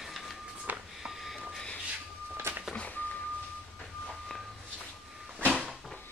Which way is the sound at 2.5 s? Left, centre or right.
Right.